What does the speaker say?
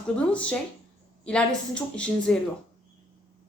Sakladığınız şey ileride sizin çok işinize yarıyor.